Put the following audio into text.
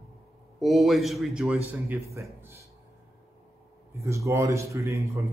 Always rejoice and give thanks, because God is truly in control.